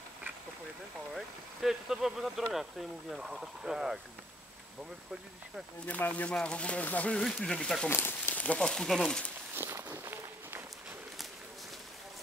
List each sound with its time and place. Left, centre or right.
1.1 s speech: centre
5.9 s speech: left
7.2 s speech: centre
7.9 s speech: left
8.5 s speech: centre
9.6 s walk: right